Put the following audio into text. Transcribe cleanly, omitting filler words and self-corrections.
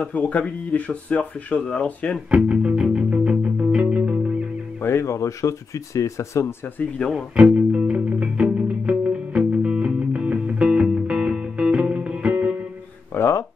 Un peu rockabilly, les choses surf, les choses à l'ancienne. Vous voyez, voir des choses tout de suite, ça sonne, c'est assez évident. Hein. Voilà.